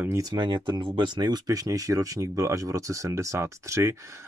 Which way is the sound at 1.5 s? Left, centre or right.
Right.